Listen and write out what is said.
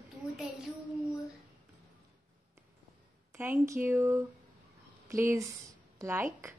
Thank you. Please like.